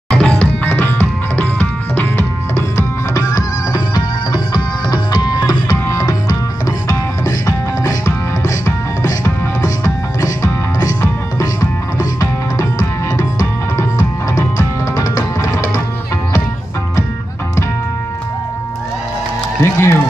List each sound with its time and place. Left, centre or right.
0.1 s music: centre
3.2 s music: left
5.9 s music: left
19.6 s music: left